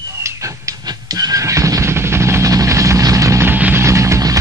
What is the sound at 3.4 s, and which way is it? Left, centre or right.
Music, right.